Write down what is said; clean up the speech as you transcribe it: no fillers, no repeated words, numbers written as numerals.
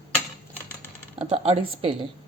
आता 2.5 पेले.